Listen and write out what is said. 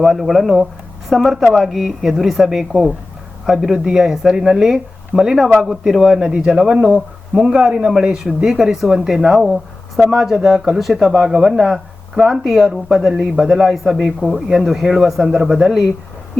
ಸವಾಲುಗಳನ್ನು ಸಮರ್ಥವಾಗಿ ಎದುರಿಸಬೇಕು. ಅಭಿವೃದ್ಧಿಯ ಹೆಸರಿನಲ್ಲಿ ಮಲಿನವಾಗುತ್ತಿರುವ ನದಿ ಜಲವನ್ನು ಮುಂಗಾರಿನ ಮಳೆ ಶುದ್ಧೀಕರಿಸುವಂತೆ ನಾವು ಸಮಾಜದ ಕಲುಷಿತ ಭಾಗವನ್ನು ಕ್ರಾಂತಿಯ ರೂಪದಲ್ಲಿ ಬದಲಾಯಿಸಬೇಕು ಎಂದು ಹೇಳುವ ಸಂದರ್ಭದಲ್ಲಿ.